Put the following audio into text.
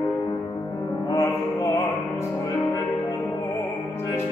Avrai.